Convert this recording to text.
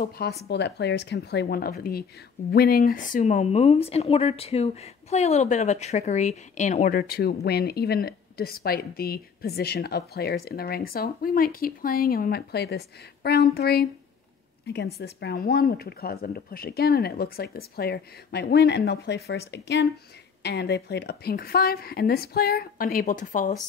Possible that players can play one of the winning sumo moves in order to play a little bit of a trickery in order to win, even despite the position of players in the ring. So we might keep playing, and we might play this brown 3 against this brown 1, which would cause them to push again, and it looks like this player might win, and they'll play first again. And they played a pink 5, and this player, unable to follow